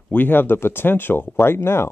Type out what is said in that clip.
We have the potential right now.